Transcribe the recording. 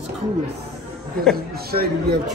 It's cooler because it's shady. You have.